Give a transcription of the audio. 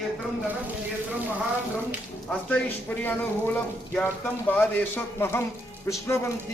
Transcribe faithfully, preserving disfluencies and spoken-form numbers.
க்ஷேத்திரம் தனக்ஷேத்திரம் மகாந்திரம் அஸ்தைஸ்வரி அனுகூல புத்தியார்த்தம் பாதேசத்மகம் விஷ்ணுபந்தி.